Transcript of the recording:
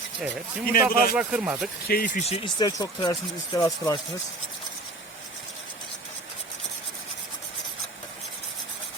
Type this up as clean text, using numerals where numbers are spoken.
Evet. Yumurta Yine bu da fazla kırmadık. Keyif işi. İster çok kırarsınız, ister az kırarsınız.